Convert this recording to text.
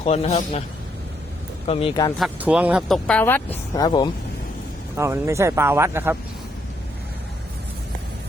คนนะครับนะ ก็มีการทักท้วงนะครับ ตกปลาวัดนะครับผม อ๋อมันไม่ใช่ปลาวัดนะครับ